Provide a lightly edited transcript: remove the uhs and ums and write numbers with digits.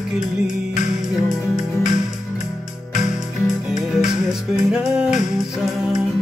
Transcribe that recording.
Equilibrio. Eres mi esperanza.